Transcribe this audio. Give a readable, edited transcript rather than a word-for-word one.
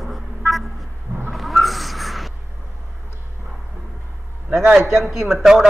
ហ្នឹងហើយអញ្ចឹងជិះម៉ូតូ។